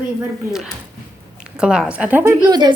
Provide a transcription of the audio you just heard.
Верблюд. Клас. А де верблюда?